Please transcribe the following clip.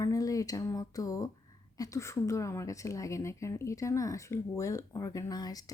পার্নেলে এটার মতো এত সুন্দর আমার কাছে লাগে না, কারণ এটা না আসলে ওয়েল অর্গানাইজড।